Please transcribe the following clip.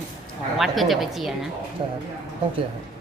อ๋อวัดเพื่อจะไปเจียนะ ใช่ครับต้องเจียครับ